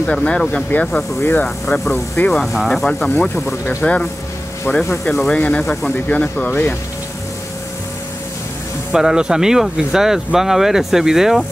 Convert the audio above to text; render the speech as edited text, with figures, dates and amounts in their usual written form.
Un ternero que empieza su vida reproductiva, le falta mucho por crecer, por eso es que lo ven en esas condiciones todavía. Para los amigos que quizás van a ver este video,